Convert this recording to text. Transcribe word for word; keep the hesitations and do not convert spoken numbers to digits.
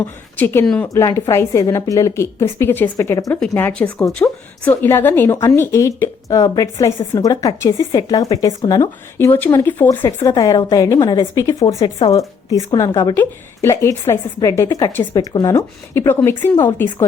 Chicken లాంటి fries ఏదైనా పిల్లలకి క్రిస్పీగా చేసి పెట్టేటప్పుడు వీటిని యాడ్ చేసుకోవచ్చు. సో ఇలాగా నేను అన్ని ఎయిట్ బ్రెడ్ స్లైసెస్ని కూడా కట్ చేసి సెట్ లాగా పెట్టేసుకున్నాను. ఇవి వచ్చి మనకి ఫోర్ సెట్స్గా తయారవుతాయండి. మన రెసిపీకి ఫోర్ సెట్స్ తీసుకున్నాను కాబట్టి ఇలా eight slices bread అయితే కట్ చేసి పెట్టుకున్నాను. ఇప్పుడు ఒక మిక్సింగ్ బౌల్ తీసుకొని.